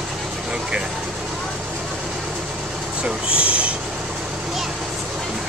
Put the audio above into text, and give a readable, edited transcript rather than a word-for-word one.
Okay. So shh.